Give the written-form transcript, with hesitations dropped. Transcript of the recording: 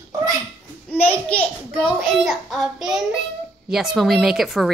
Make it go in the oven? Yes, when we make it for real.